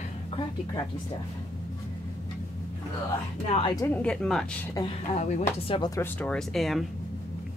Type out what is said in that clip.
Crafty, crafty stuff. Ugh. Now, I didn't get much. We went to several thrift stores and